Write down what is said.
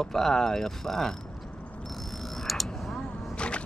הופה, יפה.